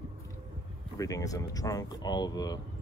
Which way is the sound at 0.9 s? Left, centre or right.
Centre.